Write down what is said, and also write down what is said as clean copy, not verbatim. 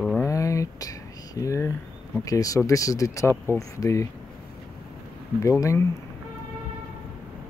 Right here. Okay, so this is the top of the building.